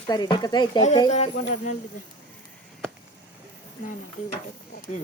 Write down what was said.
তারি দেখে তাই তাই। না না, 2।